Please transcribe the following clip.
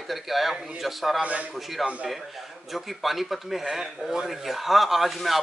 करके आया हूँ जस्साराम एंड खुशीराम पे, जो कि पानीपत में है। और यहाँ आज मैं।